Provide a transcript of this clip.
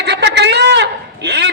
జత కన్నా ఈ